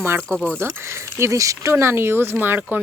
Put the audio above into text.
ಮಾಡ್ಕೋಬೋದು. ಇದಿಷ್ಟು ನಾನು ಯೂಸ್ ಮಾಡ್ಕೊಂಡು.